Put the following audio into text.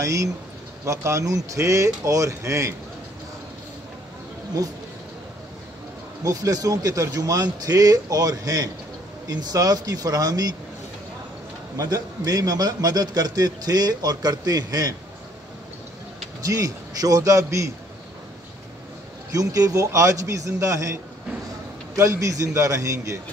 आइन व कानून थे और हैं, मुफलिसों के तर्जुमान थे और हैं, इंसाफ की फराहमी में मदद करते थे और करते हैं। जी, शोहदा भी, क्योंकि वो आज भी ज़िंदा हैं, कल भी ज़िंदा रहेंगे।